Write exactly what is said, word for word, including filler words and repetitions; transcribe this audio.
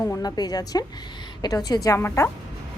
ওড়না পেয়ে যাচ্ছেন। এটা হচ্ছে জামাটা।